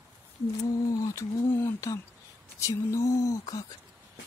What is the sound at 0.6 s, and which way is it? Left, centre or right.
Mantra, left.